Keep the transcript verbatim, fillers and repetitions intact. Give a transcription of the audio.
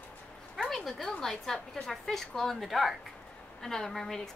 Mermaid Lagoon lights up because our fish glow in the dark, another mermaid explained.